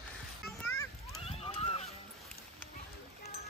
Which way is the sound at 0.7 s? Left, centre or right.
Centre.